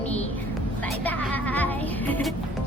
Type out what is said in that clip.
Me. Bye bye.